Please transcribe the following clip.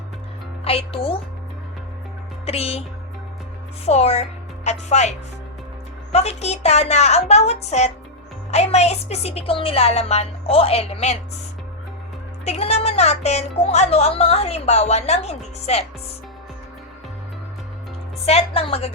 ay 2, 3, 4, at 5. Makikita na ang bawat set ay may espesipikong nilalaman o elements. Tignan naman natin kung ano ang mga halimbawa ng hindi sets. Set ng